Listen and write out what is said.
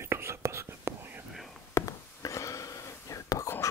Tout ça parce que bon, il n'y avait pas grand chose.